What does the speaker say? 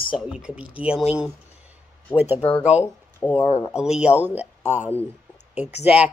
So you could be dealing with a Virgo or a Leo. Exact.